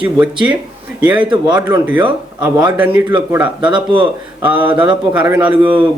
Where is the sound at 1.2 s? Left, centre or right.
Centre.